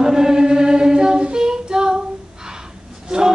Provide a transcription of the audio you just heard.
Re. Do, mi, do.